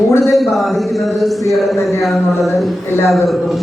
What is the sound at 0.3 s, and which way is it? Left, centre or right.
Speech, centre.